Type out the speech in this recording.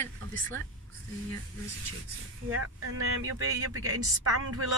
Obviously, the rosy cheeks. Yeah, and you'll be getting spammed with